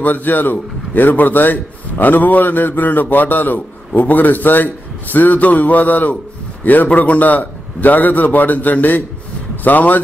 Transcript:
పరిచయాలు ఏర్పడతాయి. అనుభవాలు నేర్పిన పాఠాలు ఉపకరిస్తాయి. స్త్రీలతో వివాదాలు ఏర్పడకుండా జాగ్రత్తలు పాటించండి. సామాజిక